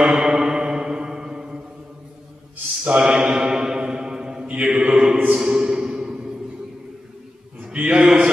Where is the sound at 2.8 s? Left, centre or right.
Right.